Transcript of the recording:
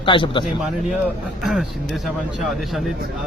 काय शब्द असतील? माननीय शिंदे साहेबांच्या आदेशानेच.